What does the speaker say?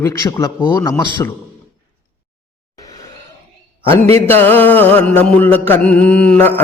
వీక్షకులకు నమస్సులు. అన్ని దానముల కన్నా.